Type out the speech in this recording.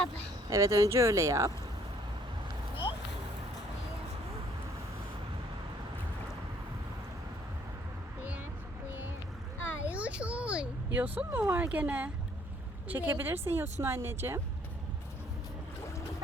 Evet, önce öyle yap. Yosun. Yosun mu var gene? Çekebilirsin yosun anneciğim.